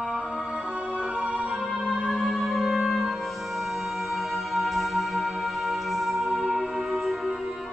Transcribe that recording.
(no speech)